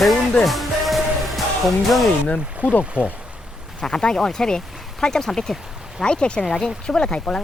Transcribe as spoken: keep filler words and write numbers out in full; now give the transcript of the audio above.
해운대 송정에 있는 구덕호. 자, 간단하게 오늘 채비 팔 점 삼 피트 라이트 액션을 가진 tubular 타입 볼락.